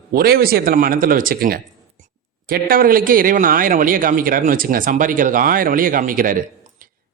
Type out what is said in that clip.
ஒரே விஷயத்தில் மனத்தில் வச்சுக்கோங்க, கெட்டவர்களுக்கே இறைவன் 1000 வழியை காமிக்கிறாருன்னு வச்சுக்கோங்க. சம்பாதிக்கிறதுக்கு 1000 வழியை காமிக்கிறாரு.